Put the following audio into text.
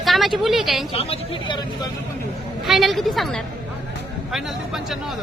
कामाची बोली आहे का यांची? कामाची फिट गॅरंटी, बाजू पण देऊ. फायनल किती सांगणार? फायनल देऊ 95,000.